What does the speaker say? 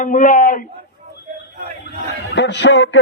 বাংলায় দর্শক।